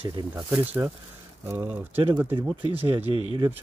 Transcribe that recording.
됩니다. 그래서 저런 것들이 붙어 있어야지.